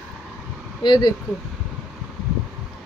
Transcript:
ये देखो।